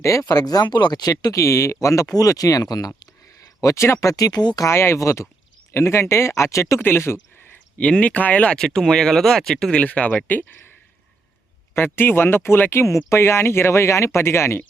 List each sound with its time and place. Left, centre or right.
0.0 s speech: left
0.3 s speech: left
4.2 s speech: left
4.6 s speech: left
6.7 s speech: left
7.8 s speech: centre
9.8 s speech: centre
11.7 s speech: left
12.8 s speech: left